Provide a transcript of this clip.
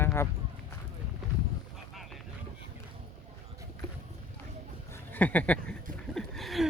นะครับ